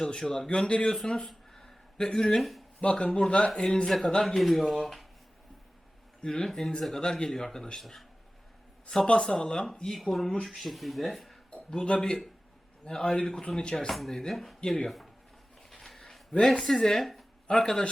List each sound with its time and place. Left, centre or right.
0.1 s speech: centre
1.5 s a sound: centre
2.4 s speech: centre
2.8 s speech: left; by 5.0 s centre
6.2 s speech: centre
9.2 s speech: centre
9.9 s speech: centre
13.7 s speech: centre
14.6 s speech: centre
14.8 s speech: centre
15.7 s zipper: centre
17.5 s speech: centre